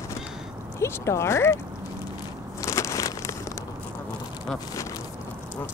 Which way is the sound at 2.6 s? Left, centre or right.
Left.